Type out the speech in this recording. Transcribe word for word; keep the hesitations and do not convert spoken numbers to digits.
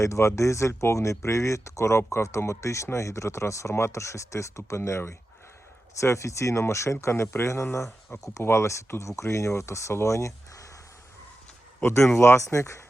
Два дизель, повний привід, коробка автоматична, гідротрансформатор шестиступеневий. Це офіційна машинка, не пригнана, а купувалася тут в Україні в автосалоні. Один власник.